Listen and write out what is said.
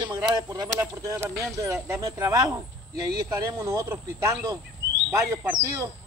Muchísimas gracias por darme la oportunidad también de darme trabajo. Y ahí estaremos nosotros pitando varios partidos.